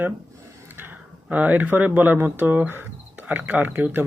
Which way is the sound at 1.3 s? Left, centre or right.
Right.